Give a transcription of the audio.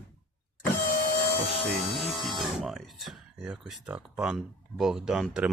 По шиї і підіймається. Якось так. Пан Богдан тримає.